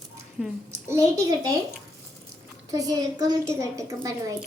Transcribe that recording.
लई तिखट आहे, थोडीशी कमी तिखट बनवायची.